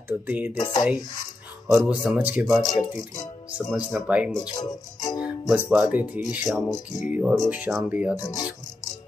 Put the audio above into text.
तो दे दे सही। और वो समझ के बात करती थी, समझ ना पाई मुझको। बस बातें थी शामों की और वो शाम भी याद है मुझको।